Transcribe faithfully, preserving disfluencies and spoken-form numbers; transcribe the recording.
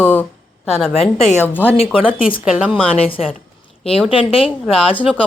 తన వెంట ఎవ్వరిని కూడా తీసుకెళ్ళడం మానేశాడు. ఏమిటంటే రాజులు ఒక.